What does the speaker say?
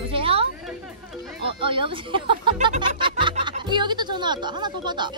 여보세요? 여보세요? 여기 또 전화 왔다. 하나 더 받아.